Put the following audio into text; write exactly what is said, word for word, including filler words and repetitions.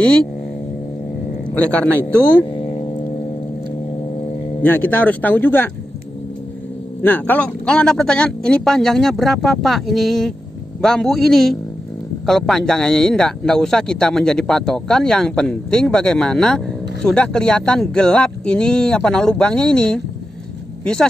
Oleh karena itu, ya kita harus tahu juga. Nah, kalau kalau ada pertanyaan, ini panjangnya berapa Pak? Ini bambu ini. Kalau panjangnya ini enggak, enggak usah kita menjadi patokan. Yang penting bagaimana sudah kelihatan gelap ini apa namanya lubangnya ini. Bisa.